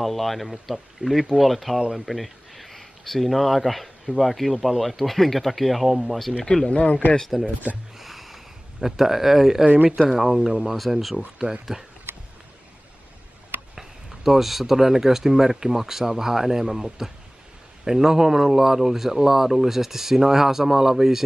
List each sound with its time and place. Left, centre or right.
0.0 s speech: centre
1.8 s speech: centre
2.0 s speech: centre
6.4 s speech: centre
6.7 s speech: left
7.3 s speech: centre
8.0 s a sound: centre
8.8 s speech: centre
12.1 s a sound: right
13.7 s speech: centre